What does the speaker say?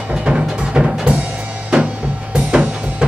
(no speech)